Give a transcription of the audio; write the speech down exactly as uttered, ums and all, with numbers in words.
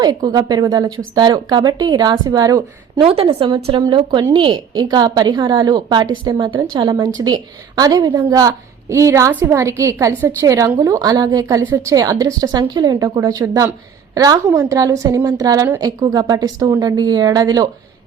ఎక్కువగా పెరుగుదల చూస్తారు. కాబట్టి ఈ రాశి వారు నూతన సంవత్సరంలో కొన్ని ఇంకా పరిహారాలు పాటిస్తే మాత్రం చాలా మంచిది. అదేవిధంగా ఈ రాశి వారికి కలిసొచ్చే రంగులు, అలాగే కలిసొచ్చే అదృష్ట సంఖ్యలు ఏంటో కూడా చూద్దాం. రాహు మంత్రాలు, శని మంత్రాలను ఎక్కువగా పఠిస్తూ ఉండండి ఈ ఏడాదిలో.